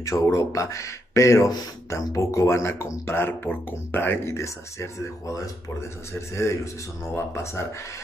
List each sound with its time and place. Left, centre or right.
0.0 s speech: left